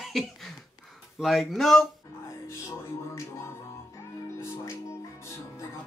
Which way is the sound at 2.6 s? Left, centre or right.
Left.